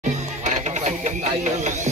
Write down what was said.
ម៉ែសង្ស័យជិះដៃ។